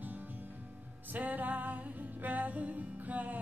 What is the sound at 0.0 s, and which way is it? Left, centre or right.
Music, right.